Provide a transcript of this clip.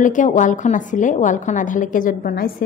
লৈকে ৱালখন আছিলে, ৱালখন আধালৈকে য'ত বনাইছে।